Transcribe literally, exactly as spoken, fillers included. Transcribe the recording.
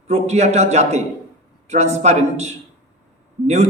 প্রক্রিয়াটা যাতে transparent, new.